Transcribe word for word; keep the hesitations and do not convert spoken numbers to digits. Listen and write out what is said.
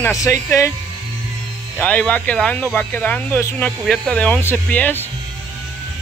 Aceite. Ahí va quedando, va quedando. Es una cubierta de once pies.